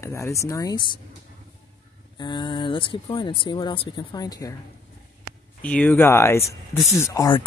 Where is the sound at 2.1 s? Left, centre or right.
Centre.